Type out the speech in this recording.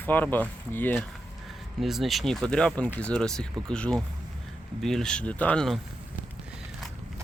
Фарба, є незначні подряпинки, зараз їх покажу більш детально.